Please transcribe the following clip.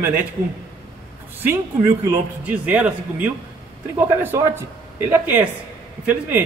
Caminhonete com 5 mil quilômetros, de 0 a 5 mil, trincou o cabeçote. Ele aquece, infelizmente.